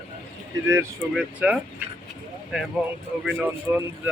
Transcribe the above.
ঈদের শুভেচ্ছা এবং অভিনন্দন।